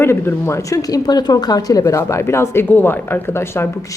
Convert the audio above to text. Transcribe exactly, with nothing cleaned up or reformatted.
Böyle bir durum var. Çünkü İmparator kartı ile beraber biraz ego var arkadaşlar bu kişi.